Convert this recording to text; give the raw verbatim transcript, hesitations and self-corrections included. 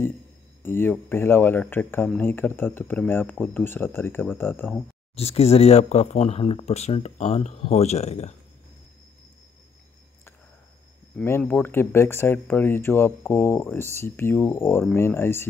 ये पहला वाला ट्रिक काम नहीं करता तो फिर मैं आपको दूसरा तरीका बताता हूँ जिसके ज़रिए आपका phone hundred percent on हो जाएगा। मेन बोर्ड के बैक साइड पर ये जो आपको C P U और मेन आई सी।